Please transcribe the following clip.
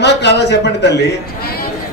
కాదా చెప్పండి తల్లి.